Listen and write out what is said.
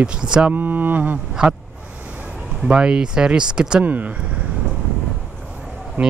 Dimsum Hut by Series Kitchen. Ini.